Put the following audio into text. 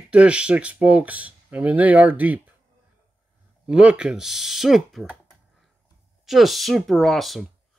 Dish 6 spokes. I mean, they are deep. Looking super. Just super awesome.